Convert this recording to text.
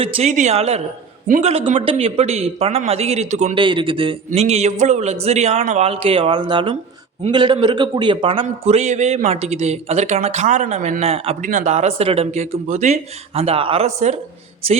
ஒரு செய்தியாளர், உங்களுக்கு மட்டும் எப்படி பணம் அதிகரித்து கொண்டே இருக்குது, நீங்கள் எவ்வளவு லக்ஸரியான வாழ்க்கையை வாழ்ந்தாலும் உங்களிடம் இருக்கக்கூடிய பணம் குறையவே மாட்டேங்குது, அதற்கான காரணம் என்ன அப்படின்னு அந்த அரசரிடம் கேட்கும்போது அந்த அரசர்.